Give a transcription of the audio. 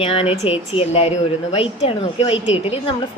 ഞാൻ, ചേച്ചി എല്ലാവരും ഓരോന്ന് വൈറ്റാണ് നോക്കി, വൈറ്റ് കിട്ടില്ല. ഇത് നമ്മുടെ.